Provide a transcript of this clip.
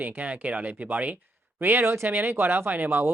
တင်ခန့်အပ်ခဲ့တာလည်းဖြစ်ပါတယ်။ရီယယ်တော့ချန်ပီယံလိဂ်ကွာတာဖိုင်နယ်မှာ